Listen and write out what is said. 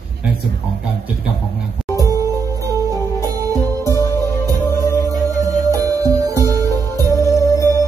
ในส่วนของการกิจกรรมของงาน